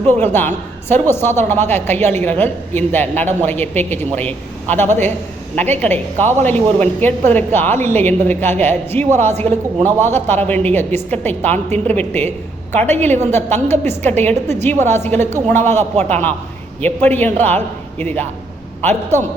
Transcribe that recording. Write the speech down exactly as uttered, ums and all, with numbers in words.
சொல்பவர்கள் தான் சர்வசாதாரணமாக கையாளுகிறார்கள் இந்த நடைமுறையை, பேக்கேஜ் முறையை. அதாவது நகைக்கடை காவலாளி ஒருவன் கேட்பதற்கு ஆள் இல்லை என்பதற்காக ஜீவராசிகளுக்கு உணவாக தர வேண்டிய பிஸ்கட்டை தான் தின்றுவிட்டு கடையில் இருந்த தங்க பிஸ்கட்டை எடுத்து ஜீவராசிகளுக்கு உணவாக போட்டானாம். எப்படி என்றால் இது அர்த்தம்.